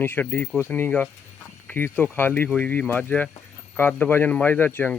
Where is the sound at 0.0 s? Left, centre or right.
Left.